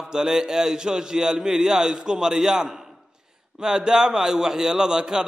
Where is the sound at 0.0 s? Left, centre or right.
Centre.